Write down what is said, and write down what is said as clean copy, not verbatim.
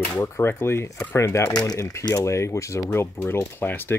Would work correctly. I printed that one in PLA, which is a real brittle plastic.